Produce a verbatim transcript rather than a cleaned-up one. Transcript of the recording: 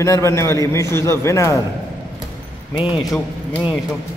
Winner बनने वाली है। Mishu is a winner. Mishu Mishu.